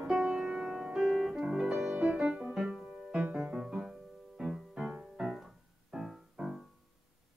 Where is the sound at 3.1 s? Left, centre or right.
Centre.